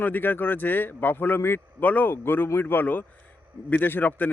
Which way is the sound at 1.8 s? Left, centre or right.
Left.